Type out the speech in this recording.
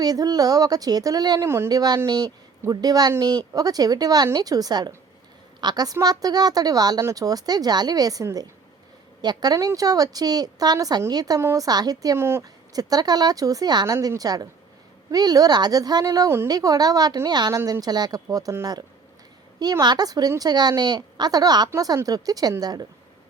వీధుల్లో ఒక చేతులు లేని మొండివాణ్ణి, గుడ్డివాణ్ణి, ఒక చెవిటివాణ్ణి చూశాడు. అకస్మాత్తుగా అతడి వాళ్ళను చూస్తే జాలి వేసింది. ఎక్కడి నుంచో వచ్చి తాను సంగీతము, సాహిత్యము, చిత్రకళ చూసి ఆనందించాడు. వీళ్ళు రాజధానిలో ఉండి కూడా వాటిని ఆనందించలేకపోతున్నారు. ఈ మాట స్ఫురించగానే అతడు ఆత్మసంతృప్తి చెందాడు.